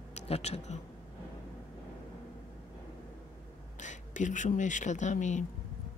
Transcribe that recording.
Dlaczego? Pielgrzymuje śladami.